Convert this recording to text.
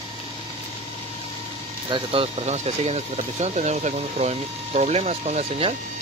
Gracias a todas las personas que siguen esta transmisión. Tenemos algunos problemas con la señal.